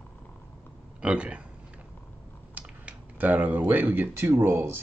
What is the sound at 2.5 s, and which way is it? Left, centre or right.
Speech, right.